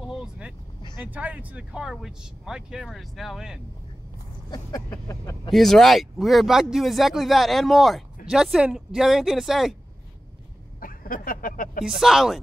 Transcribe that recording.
Holes in it and tied it to the car, which my camera is now in. He's right. We're about to do exactly that and more. Judson, do you have anything to say? He's silent.